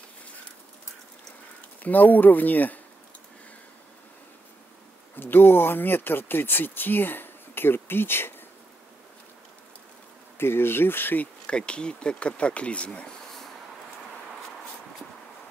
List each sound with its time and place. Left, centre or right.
1.8 s speech: left
5.1 s speech: left
10.3 s speech: left
11.4 s speech: centre